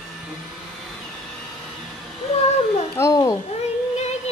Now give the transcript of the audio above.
Mama. Oh.